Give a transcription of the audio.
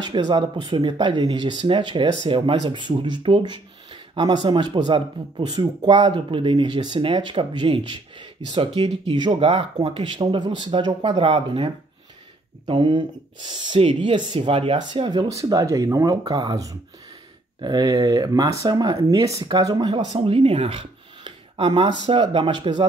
Pesada possui metade da energia cinética, esse é o mais absurdo de todos. A maçã mais pesada possui o quádruplo da energia cinética. Gente, isso aqui ele quis jogar com a questão da velocidade ao quadrado, né? Então, seria se variasse a velocidade aí, não é o caso. Massa nesse caso, é uma relação linear. A massa da mais pesada